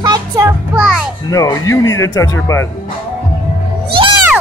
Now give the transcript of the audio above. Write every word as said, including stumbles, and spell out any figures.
Touch your butt. No, you need to touch her butt. You!